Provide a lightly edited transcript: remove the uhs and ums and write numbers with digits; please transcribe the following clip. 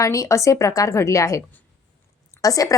असे प्रकार घडले आहेत. असे.